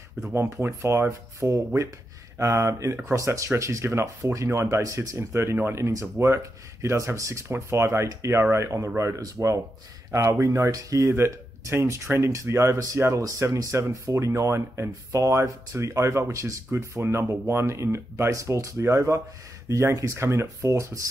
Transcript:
with a 1.54 whip. Across that stretch, he's given up 49 base hits in 39 innings of work. He does have a 6.58 ERA on the road as well. We note here that teams trending to the over, Seattle is 77, 49, and 5 to the over, which is good for number one in baseball to the over. The Yankees come in at fourth with